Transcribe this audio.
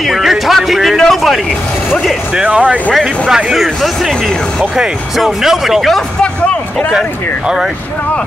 You're talking to nobody. Look at. Then, all right, people got ears. Who's listening to you? Okay, so nobody. Go the fuck home. Get out of here. All right. Shit off.